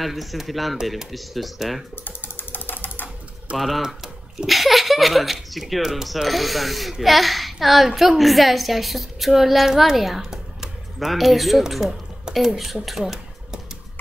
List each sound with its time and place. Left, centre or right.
0.0 s speech: centre
2.0 s ratchet: left
3.5 s speech: centre
10.3 s computer keyboard: centre
11.1 s speech: centre
12.8 s a sound: centre